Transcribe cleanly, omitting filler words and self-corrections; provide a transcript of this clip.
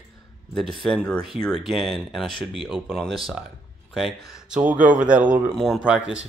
the defender here again, and I should be open on this side. Okay, so we'll go over that a little bit more in practice.